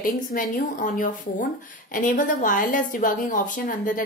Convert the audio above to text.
Settings menu on your phone. Enable the wireless debugging option under the